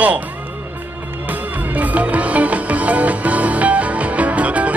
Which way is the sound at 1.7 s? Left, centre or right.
Right.